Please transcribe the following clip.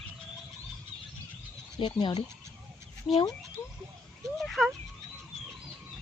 เรียกเหมียวดิ เหมียว นะคะ